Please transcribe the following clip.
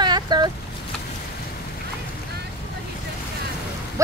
Sir. I am not sure he just got it.